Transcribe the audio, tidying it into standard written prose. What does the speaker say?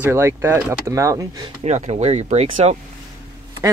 Are like that up the mountain. You're not going to wear your brakes out. And